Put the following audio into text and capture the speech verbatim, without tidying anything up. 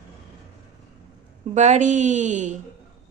बड़ी।